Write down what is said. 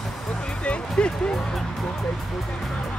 What do you think?